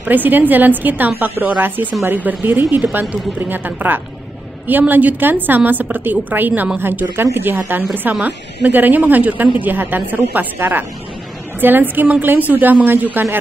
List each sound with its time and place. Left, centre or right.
0.0 s a woman's voice: right
11.6 s a woman's voice: right